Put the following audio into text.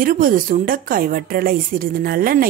20 சுண்டைக்காய் வற்றலை சிறிது நல்லெண்ணெய்.